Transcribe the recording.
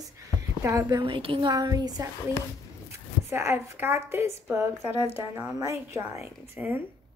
That I've been working on recently. So I've got this book that I've done all my drawings in.